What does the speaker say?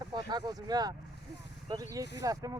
কথা কছু না। কছে বিয়াই, তুই লাস্টে মোক।